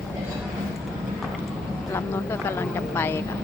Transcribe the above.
ลำโน้นก็กำลังจะไปค่ะ